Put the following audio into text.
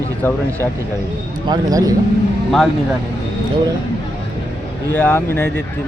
84 48. मागणी झाली आहे का? मागणी झाली. एवढं? हे आम्ही नाही देत.